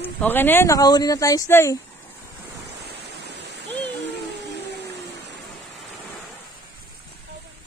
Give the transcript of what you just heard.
Okay na yan, nakahuli na tayo isda eh.